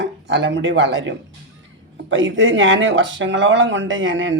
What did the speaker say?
തലമുടി വളരും. അപ്പോൾ ഇത് ഞാൻ വർഷങ്ങളോളം കൊണ്ട് ഞാൻ എണ്ണ.